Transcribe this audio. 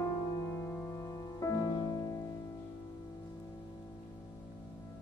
(no speech)